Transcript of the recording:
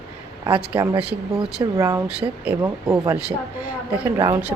আজকে আমরা শিখব হচ্ছে রাউন্ড শেপ এবং ওভাল শেপ। দেখেন, রাউন্ড শেপ।